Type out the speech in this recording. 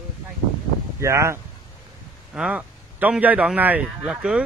Dạ. Đó. Trong giai đoạn này là cứ.